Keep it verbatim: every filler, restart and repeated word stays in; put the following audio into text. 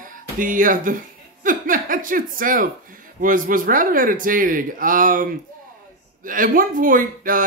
The, uh, the, the match itself was, was rather entertaining. Um, at one point, uh,